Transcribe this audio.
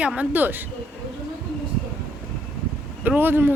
আমার দোষ? রোজ।